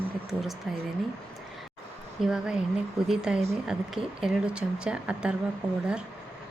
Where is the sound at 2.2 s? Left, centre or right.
Centre.